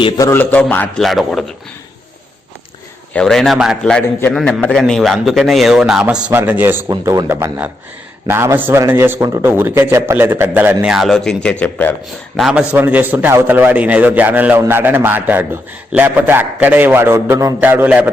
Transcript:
ఇతరులతో మాట్లాడకూడదు. ఎవరైనా మాట్లాడించినా నెమ్మదిగా నీవు అందుకనే ఏవో నామస్మరణ చేసుకుంటూ ఉండమన్నారు. నామస్మరణ చేసుకుంటుంటే ఊరికే చెప్పలేదు, పెద్దలన్నీ ఆలోచించే చెప్పారు. నామస్మరణ చేస్తుంటే అవతల వాడు ఈయన ఏదో ధ్యానంలో ఉన్నాడని మాట్లాడు, లేకపోతే అక్కడే వాడు ఒడ్డునుంటాడు, లేకపోతే.